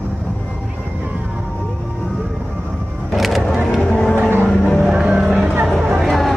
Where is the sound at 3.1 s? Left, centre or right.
Centre.